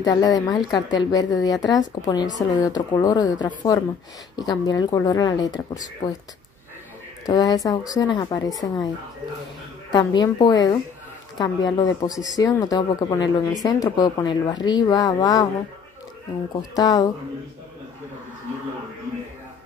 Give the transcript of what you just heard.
Quitarle además el cartel verde de atrás o ponérselo de otro color o de otra forma y cambiar el color a la letra, por supuesto. Todas esas opciones aparecen ahí. También puedo cambiarlo de posición, no tengo por qué ponerlo en el centro, puedo ponerlo arriba, abajo, en un costado.